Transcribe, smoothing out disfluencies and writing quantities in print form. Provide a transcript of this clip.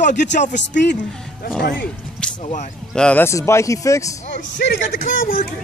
I'll get y'all for speeding. That's right here. Oh, why? That's his bike he fixed? Oh shit, he got the car working.